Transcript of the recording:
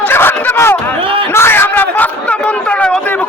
জীবন দেব, নয় আমরা বস্ত্র মন্ত্রণালয় অধিভুক্ত।